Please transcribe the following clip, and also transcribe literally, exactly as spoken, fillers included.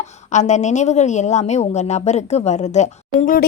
அந்த நினைவுகள் எல்லாமே உங்கள் நபருக்கு வருது. உங்களுடைய.